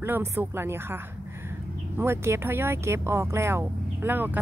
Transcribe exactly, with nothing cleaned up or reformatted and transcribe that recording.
เริ่มสุกแล้วเนี่ยค่ะ เมื่อเก็บทยอยเก็บออกแล้ว แล้วก็